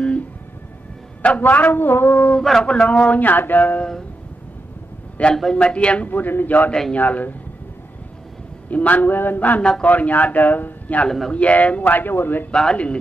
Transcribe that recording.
Ɛ gua̱a̱r wu bä rɔ ku lɔ̱ŋ ɣɔw nyaadä. Rial bäny Madiɛŋ but ni jɔɔdɛ nyal. Iman wee ɣän ba nak kɔr nyaadä nyal mɛ yɛ mi wa jɛ wä ruet ba liŋ ni.